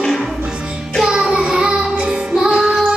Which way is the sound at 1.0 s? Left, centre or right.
Centre.